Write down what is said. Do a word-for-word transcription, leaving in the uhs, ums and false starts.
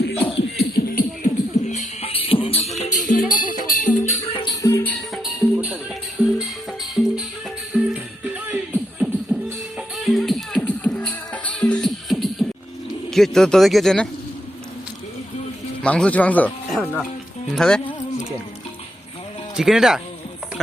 কি হচ্ছে তোদের? কি হচ্ছে না? মাংস হচ্ছে, মাংস? না। তাহলে চিকেন। চিকেন এটা।